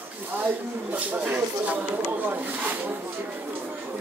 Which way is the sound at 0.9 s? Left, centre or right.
Right.